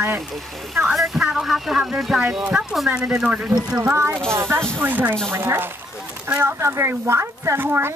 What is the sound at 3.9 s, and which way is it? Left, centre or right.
Speech, right.